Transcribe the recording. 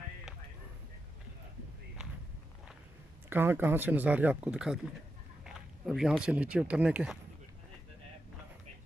कहाँ कहाँ से नज़ारे आपको दिखा दिए। अब यहाँ से नीचे उतरने के।